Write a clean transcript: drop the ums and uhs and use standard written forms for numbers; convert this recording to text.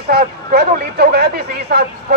實，佢喺度捏造緊一啲事實。佢。